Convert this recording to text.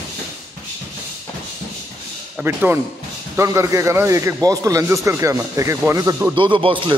अभी tone tone करके करना, एक एक बॉक्स को लंजेस करके आना, एक एक बॉक्स नहीं तो दो दो बॉक्स ले।